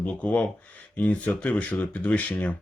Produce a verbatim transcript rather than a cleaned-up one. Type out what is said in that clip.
Блокував ініціативи щодо підвищення.